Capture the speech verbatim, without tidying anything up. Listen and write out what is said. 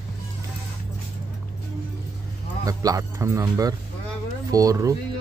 Platform number ଫୋର୍ରୁ।